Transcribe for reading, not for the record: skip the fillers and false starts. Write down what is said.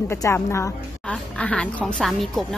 ประจำนะคะอาหารของสามีกบนะ